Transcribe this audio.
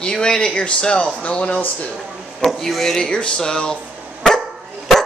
You ate it yourself. No one else did. You ate it yourself.